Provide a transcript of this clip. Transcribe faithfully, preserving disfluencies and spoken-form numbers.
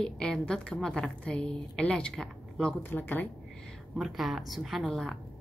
Dadka maad aragtay cilaajka loogu talagalay. Marka subxaan Allah.